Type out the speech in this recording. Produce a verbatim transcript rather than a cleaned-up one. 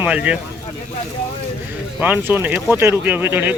માલ છે? પાંચસો ને એકોતેર રૂપિયા વેચાણ. એક.